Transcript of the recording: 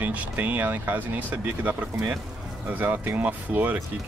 A gente tem ela em casa e nem sabia que dá pra comer, mas ela tem uma flor aqui.